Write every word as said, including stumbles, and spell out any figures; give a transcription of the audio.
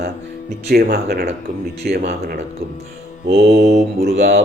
நிச்சயமாக நடக்கும், நிச்சயமாக நடக்கும். ஓம் முருகா.